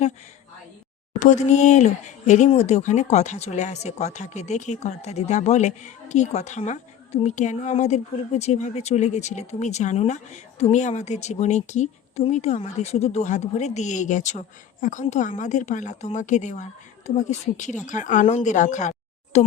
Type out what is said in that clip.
বিপদ নিয়ে এলো। এরই মধ্যে ওখানে কথা চলে আসে। কথাকে দেখে কর্তা দিদা বলে, কি কথা মা, তুমি কেন আমাদের ভুল বুঝে এভাবে চলে গেছিলে? তুমি জানো না তুমি আমাদের জীবনে কি? তুমি তো আমাদের শুধু দুহাত ভরে দিয়েই গেছো। এখন তো আমাদের পালা তোমাকে দেওয়ার, তোমাকে সুখী রাখার, আনন্দে রাখার।